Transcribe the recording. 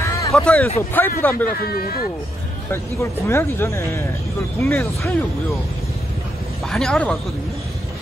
파타야에서 파이프 담배 같은 경우도 이걸 구매하기 전에 이걸 국내에서 살려고요 많이 알아봤거든요.